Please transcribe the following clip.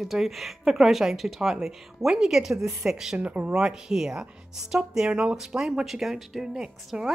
Do for crocheting too tightly. When you get to this section right here, stop there and I'll explain what you're going to do next, all right?